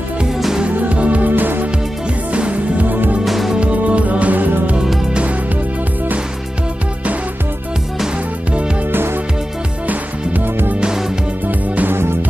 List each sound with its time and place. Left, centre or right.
0.7 s music: right
1.3 s music: right
2.3 s music: right
3.3 s music: centre
3.5 s music: right
4.3 s music: right
8.9 s music: right
9.8 s music: right